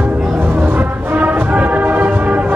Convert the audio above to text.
(no speech)